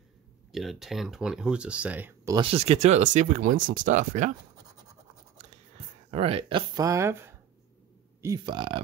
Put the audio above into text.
Get a 10, 20, who's to say? But let's just get to it. Let's see if we can win some stuff, yeah? All right, F5, E5.